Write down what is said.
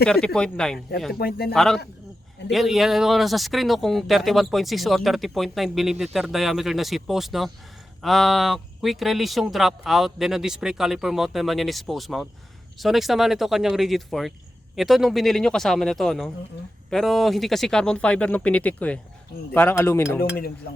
30.9. Yan. 30.9 Parang Hindi yan ano na sa screen, no, kung 31.6 or 30.9 mm diameter na seat post, no. Quick release yung drop out, then ang disc brake caliper mount naman yan is post mount. So next naman ito kanyang rigid fork. Ito nung binili nyo kasama na to, no. Pero hindi kasi carbon fiber nung pinitik ko eh. Hindi. Parang aluminum. Aluminum lang.